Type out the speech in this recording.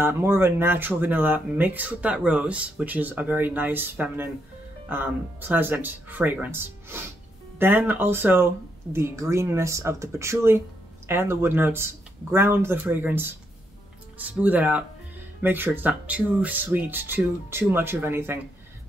More of a natural vanilla mixed with that rose, which is a very nice, feminine, pleasant fragrance. Then also the greenness of the patchouli and the wood notes ground the fragrance, smooth it out, make sure it's not too sweet, too much of anything.